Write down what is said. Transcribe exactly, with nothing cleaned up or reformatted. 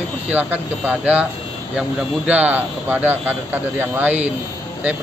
Persilakan kepada yang muda-muda, kepada kader-kader yang lain. Saya